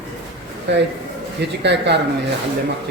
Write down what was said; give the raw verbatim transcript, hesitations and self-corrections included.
काय ह्याची काय कारण आहे हल्ल्यामागचे?